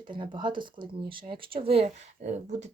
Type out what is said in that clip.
Набагато складніше. Якщо ви будете